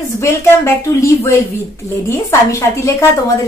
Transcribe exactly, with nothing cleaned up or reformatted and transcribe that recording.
Welcome back to Live Well with Ladies. আমি সাথী লেখা তোমাদের।